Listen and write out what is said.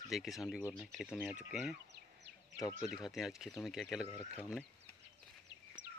जय किसान भी गौर में खेतों में आ चुके हैं, तो आपको दिखाते हैं आज खेतों में क्या क्या लगा रखा है हमने।